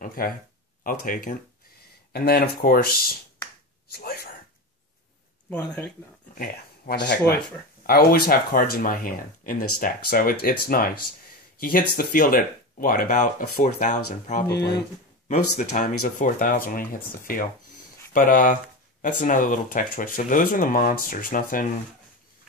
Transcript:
Okay, I'll take it. And then, of course, Slifer. Why the heck not? Yeah, why the heck not? Slifer. I always have cards in my hand in this deck, so it's nice. He hits the field at, what, about a 4,000 probably. Yeah. Most of the time, he's at 4,000 when he hits the field. But that's another little tech choice. So those are the monsters. Nothing.